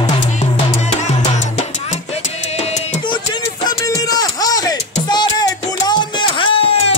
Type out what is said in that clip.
तू जिनसे मिल रहा है सारे गुलाम हैं।